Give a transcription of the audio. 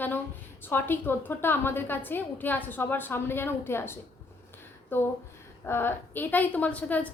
যেন সঠিক তথ্যটা আমাদের কাছে উঠে আসে, সবার সামনে যেন উঠে আসে। তো এটাই তোমাদের সাথে।